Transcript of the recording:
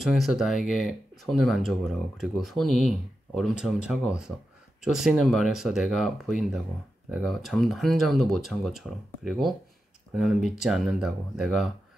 요청했어, 나에게 손을 만져보라고. 그리고 손이 얼음처럼 차가웠어. 조시는 말했어, 내가 보인다고. 내가 한 잠도 못 잔 것처럼. 그리고 그녀는 믿지 않는다고. 내가.